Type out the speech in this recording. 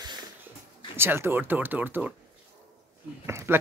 चल तोड़ तोड़ तोड़ तोड़।